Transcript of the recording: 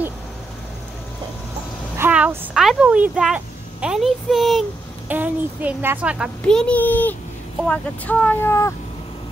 House. I believe that anything that's like a binny or like a tire.